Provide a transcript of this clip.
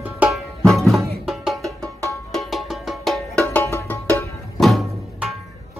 (no speech)